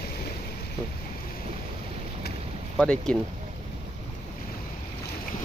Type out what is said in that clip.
พอได้กิน